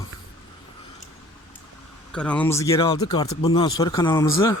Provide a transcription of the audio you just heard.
Kanalımızı geri aldık. Artık bundan sonra kanalımızı